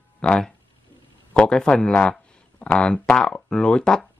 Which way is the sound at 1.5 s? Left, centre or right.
Centre.